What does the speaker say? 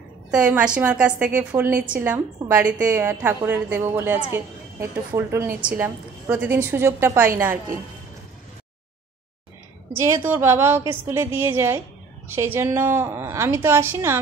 তো এই মাসিমার কাছ থেকে ফুল নিচ্ছিলাম, বাড়িতে ঠাকুরের দেবো বলে আজকে একটু ফুল টুল নিচ্ছিলাম। প্রতিদিন সুযোগটা পাই না আর কি, যেহেতু ওর বাবা ওকে স্কুলে দিয়ে যায় সেই জন্য আমি তো আসি না।